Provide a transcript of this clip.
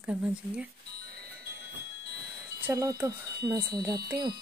करना चाहिए। चलो तो मैं सो जाती हूँ।